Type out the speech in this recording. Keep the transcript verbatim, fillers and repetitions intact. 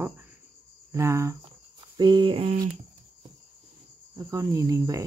Là pê e. Các con nhìn hình vẽ.